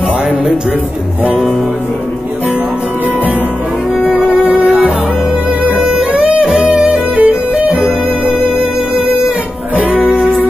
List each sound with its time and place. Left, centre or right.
5.8 s music: right
9.8 s music: right